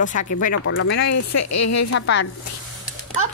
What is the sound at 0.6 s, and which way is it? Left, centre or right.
Speech, left.